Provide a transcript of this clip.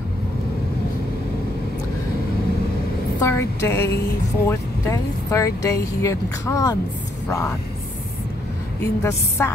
Third day, fourth day, third day here in Cannes, France, in the